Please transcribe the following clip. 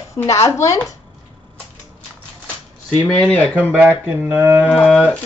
Naslund. See, Manny, I come back and